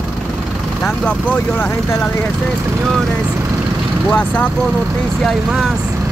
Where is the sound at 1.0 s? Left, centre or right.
Left.